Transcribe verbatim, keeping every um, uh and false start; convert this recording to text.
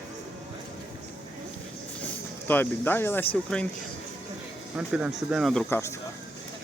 В той бік далі Лесі Українки. Ми підемо сюди на друкарство.